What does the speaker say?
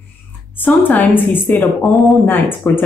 Sometimes he stayed up all night.